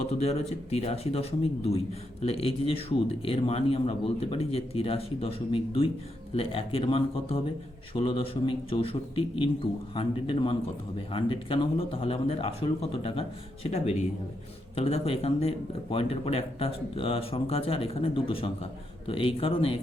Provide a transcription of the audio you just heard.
কত দেওয়া রয়েছে? 83.2। তাহলে এই যে যে সুদ, এর মানই আমরা বলতে পারি যে 83.2। তাহলে একের মান কত হবে? 16.64 ইন্টু 100-এর মান কত হবে? 100 কেন হলো? তাহলে আমাদের আসল কত টাকা সেটা বেরিয়ে যাবে। তাহলে দেখো, এখান থেকে পয়েন্টের পরে একটা সংখ্যা আছে আর এখানে দুটো সংখ্যা, তো এই কারণে।